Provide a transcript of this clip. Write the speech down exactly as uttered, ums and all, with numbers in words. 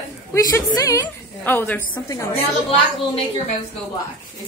We should sing. Oh, there's something on the Now the black will make your mouth go black.